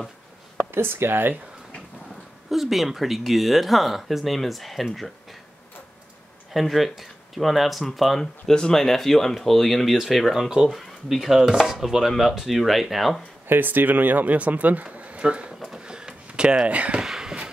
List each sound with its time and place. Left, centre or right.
0.7 s speech: right
2.5 s speech: centre
6.5 s speech: centre
13.5 s speech: right
15.8 s a sound: centre
17.0 s a sound: centre